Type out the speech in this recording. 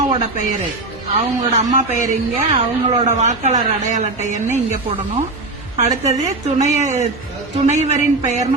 அம்மாவோட பெயரு, அவங்களோட அம்மா பெயர் இங்க, அவங்களோட வாக்காளர் அடையாள அட்டை எண்ணு இங்க போடணும். அடுத்தது துணைவரின் பெயர்னு.